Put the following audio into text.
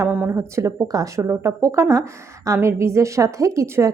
আমার মনে হচ্ছিল পোকা, আসলে ওটা পোকা না, আমের বীজের সাথে কিছু।